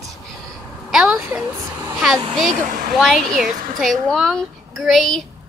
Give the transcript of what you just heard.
Elephants have big, wide ears with a long, gray